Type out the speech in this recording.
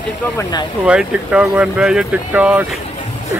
TikTok बनना है भाई, टिकटॉक बन रहा है ये टिकटॉक।